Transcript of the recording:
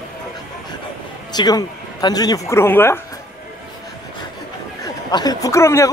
지금 단준이 부끄러운 거야? 아니, 부끄럽냐고?